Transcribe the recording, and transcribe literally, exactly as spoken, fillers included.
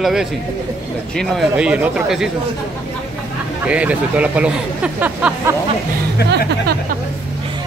La Bessie, el chino, y el otro, ¿qué se hizo? ¿Qué? Le soltó la paloma.